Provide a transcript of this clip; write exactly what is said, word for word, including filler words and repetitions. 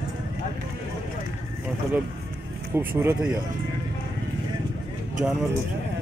माशाल्लाह खूबसूरत है यार जानवर, खूबसूरत।